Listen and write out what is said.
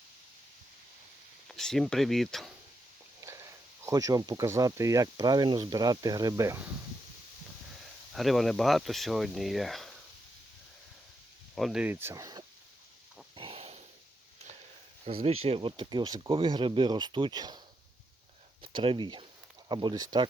Всім привіт! Хочу вам показати, як правильно збирати гриби. Гриба небагато сьогодні є. От дивіться. Зазвичай от такі осикові гриби ростуть в траві. Або десь так.